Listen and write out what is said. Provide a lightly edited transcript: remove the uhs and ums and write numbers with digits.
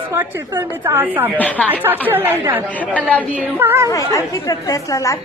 Watch your film. It's awesome. I talk to you later. I love you. Bye. I'm Petra Sessler, live.